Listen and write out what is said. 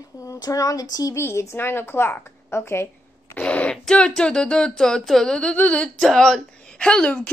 Turn on the TV. It's 9 o'clock. Okay. Hello.